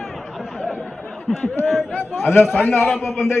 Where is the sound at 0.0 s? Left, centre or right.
Centre.